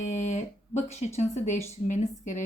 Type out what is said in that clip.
Bakış açınızı değiştirmeniz gerek.